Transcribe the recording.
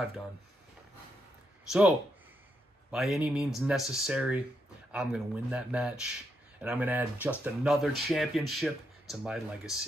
I've done. So, by any means necessary, I'm going to win that match, and I'm going to add just another championship to my legacy.